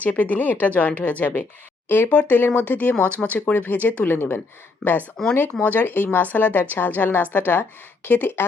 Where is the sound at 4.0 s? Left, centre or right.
Left.